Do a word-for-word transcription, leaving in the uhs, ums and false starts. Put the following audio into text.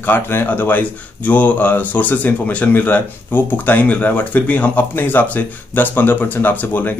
काट रहे हैं, अदरवाइज जो सोर्सेज से इन्फॉर्मेशन मिल रहा है वो पुख्ता ही मिल रहा है। बट फिर भी हम अपने हिसाब से दस पंद्रह परसेंट आपसे बोल रहे हैं।